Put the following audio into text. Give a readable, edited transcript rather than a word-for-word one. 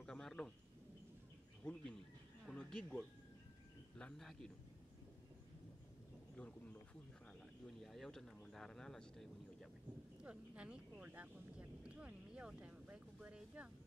Ka mar ɗon no hulɓini, kono giggol landaaki ɗum. Jooni ko ɗum ɗon fof mi faala. Jooni ya yewtana mo, ndaarana lan si tawi woni o jaɓay. Jooni mi nanii ko wolɗaa ko mi jaɓi. Jooni mi yewtay mo ɓay ko goreejo am.